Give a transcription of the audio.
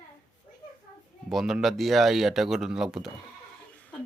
বন্ধনটা দিয়া ইয়াটা করে লাগবো তো।